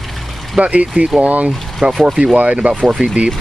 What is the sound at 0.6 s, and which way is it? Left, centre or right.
Speech, right.